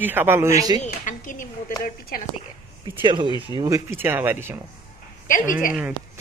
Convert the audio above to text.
কি খাবা লৈ আহিছে? এখন কিনিম মোটেলৰ পিছে নাছিকে। পিঠে লৈ আহিছে, ঐ পিঠে খাবা দিছে মোক। কেল পিঠে?